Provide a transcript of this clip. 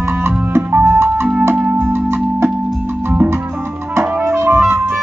(no speech)